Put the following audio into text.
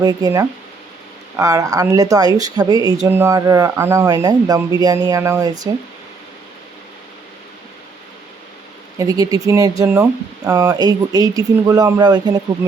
কিনা। আর আনলে তো আয়ুষ খাবে, এই জন্য আর আনা হয় না, দম বিরিয়ানি আনা হয়েছে। এদিকে টিফিনের জন্য এই টিফিনগুলো আমরা ওইখানে খুব।